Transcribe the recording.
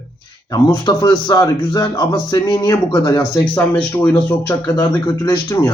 Ya Mustafa ısrarı güzel ama Semih niye bu kadar? Ya 85'te oyuna sokacak kadar da kötüleştim ya.